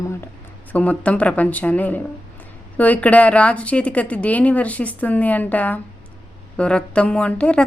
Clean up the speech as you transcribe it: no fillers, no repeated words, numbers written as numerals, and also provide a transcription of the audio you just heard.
So మొత్తం ప్రపంచాన్ని ఏలేవాడు. So ఇక్కడ రాజు చేతి కత్తి దేని వర్షిస్తుంది అంట? సో రక్తము అంటే.